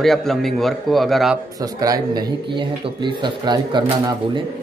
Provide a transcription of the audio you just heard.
Maurya plumbing work को अगर आप सब्सक्राइब नहीं किए हैं तो प्लीज़ सब्सक्राइब करना ना भूलें।